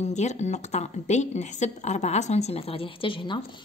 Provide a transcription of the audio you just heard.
ندير النقطة B نحسب 4 سنتيمتر. غادي نحتاج هنا.